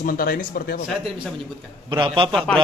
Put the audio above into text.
Sementara ini seperti apa, Pak? Saya tidak bisa menyebutkan. Berapa, Pak?